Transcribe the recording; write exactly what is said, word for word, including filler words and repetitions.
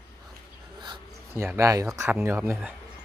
อยากได้สักคันอยู่ครับเนี่ย